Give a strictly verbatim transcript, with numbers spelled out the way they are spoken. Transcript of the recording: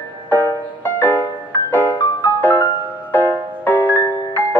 (no speech)